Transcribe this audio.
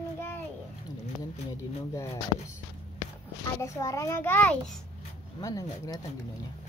Guys. Adek Mizan punya dino guys. Ada suaranya guys. Mana nggak kelihatan dinonya?